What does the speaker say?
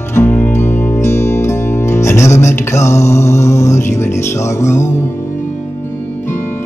I never meant to cause you any sorrow.